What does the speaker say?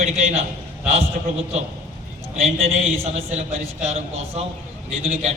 ఇప్పటికైనా రాష్ట్ర ప్రభుత్వం వెంటనే ఈ సమస్యల పరిష్కారం కోసం నిధులు.